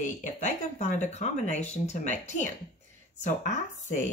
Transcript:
If they can find a combination to make 10. So I see.